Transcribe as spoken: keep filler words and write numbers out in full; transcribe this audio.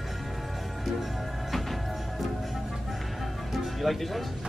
You like these ones?